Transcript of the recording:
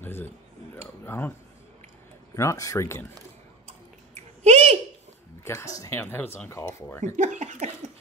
Is it? I don't. You're not shrieking. Gosh damn, that was uncalled for.